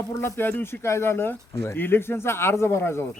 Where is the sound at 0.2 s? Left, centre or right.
Left.